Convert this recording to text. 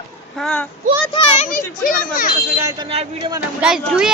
হ্যাঁ। কোথায়? আমি ছিলাম না। গাইস, আমি আর ভিডিও বানাবো। গাইস, দুই।